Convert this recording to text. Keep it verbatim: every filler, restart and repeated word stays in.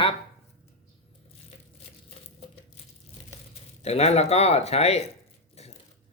ครับ จากนั้นเราก็ใช้